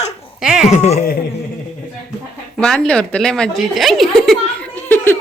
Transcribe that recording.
ए बांधल्यावर तर लय मज्जा येते.